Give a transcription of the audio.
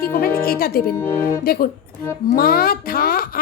কী করবেন, এটা দেবেন। দেখুন, মা ধা।